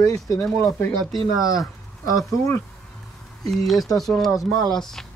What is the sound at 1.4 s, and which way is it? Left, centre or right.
Speech, left.